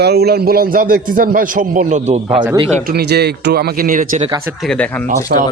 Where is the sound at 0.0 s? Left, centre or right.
Right.